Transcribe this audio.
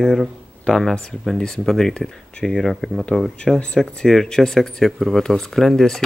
Ir tą mes ir bandysim padaryti. Čia yra, kaip matau, ir čia sekcija, ir čia sekcija, kur va tos sklendės.